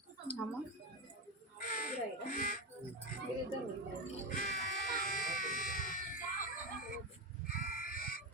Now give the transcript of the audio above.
అమ్మ.